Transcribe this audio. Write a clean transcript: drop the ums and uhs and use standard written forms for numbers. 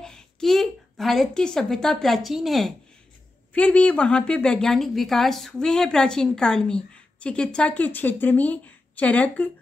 कि भारत की सभ्यता प्राचीन है, फिर भी वहाँ पे वैज्ञानिक विकास हुए हैं प्राचीन काल में। चिकित्सा के क्षेत्र में चरक,